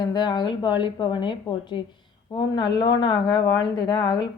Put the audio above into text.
அருள்பாலிப்பவனே போற்றி. ஓம் நல்லோனாக வாழ்ந்திட அருள்.